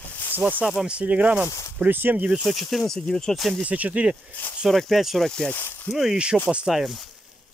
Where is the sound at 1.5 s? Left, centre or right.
Left.